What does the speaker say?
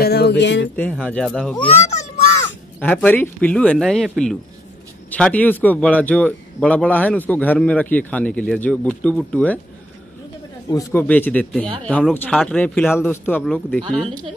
ज़्यादा हो गया है। देते हैं। हाँ ज़्यादा हो गया है। परी पिल्लू है, नहीं है पिल्लू, छाटिए उसको। बड़ा जो बड़ा बड़ा है ना उसको घर में रखिए खाने के लिए, जो बुट्टू बुट्टू है उसको बेच देते हैं। तो हम लोग छाट रहे हैं फिलहाल दोस्तों, आप लोग देखिए।